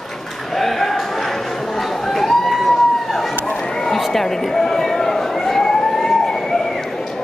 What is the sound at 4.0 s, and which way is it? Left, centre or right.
Emergency vehicle, centre.